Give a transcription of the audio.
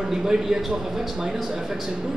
D by dx of fx minus fx into